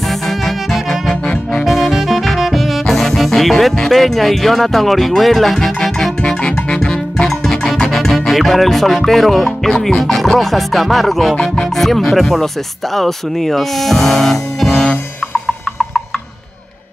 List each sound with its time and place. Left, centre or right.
0.1 s music: centre
1.2 s music: left
1.6 s music: centre
3.9 s speech: centre
6.7 s music: centre
12.9 s speech: centre
15.4 s music: centre